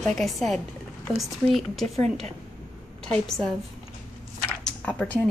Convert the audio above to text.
Like I said, those three different types of opportunities.